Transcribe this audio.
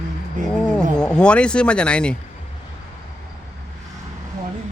โอ้หัวนี่ซื้อมาจากไหนนี่ หัวนี่